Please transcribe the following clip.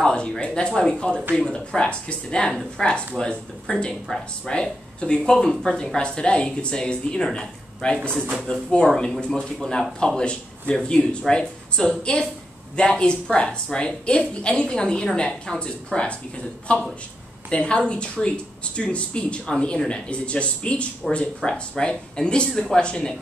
Right? That's why we called it freedom of the press, because to them, the press was the printing press, right? So the equivalent of printing press today, you could say, is the internet, right? This is the forum in which most people now publish their views, right? So if that is press, right? If anything on the internet counts as press because it's published, then how do we treat student speech on the internet? Is it just speech or is it press, right? And this is the question that